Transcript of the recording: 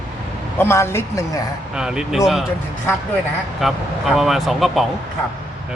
ประมาณลิตรหนึ่งอะฮะ ลิตรหนึ่ง รวมจนถึงคลัตช์ด้วยนะฮะ ครับเอาประมาณ2กระป๋อง ครับ